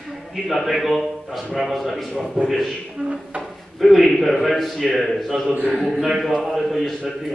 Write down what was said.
I dlatego ta sprawa zawisła w powietrzu. Były interwencje zarządu głównego, ale to niestety.